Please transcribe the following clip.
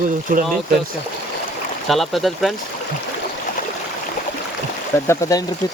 చూడండి ఫ్రెండ్స్. చాలా పెద్దది ఫ్రెండ్స్. పెద్ద పెద్ద ఎండ్రి.